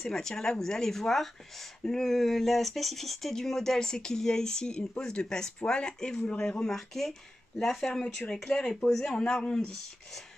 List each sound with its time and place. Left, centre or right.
0.0 s speech: centre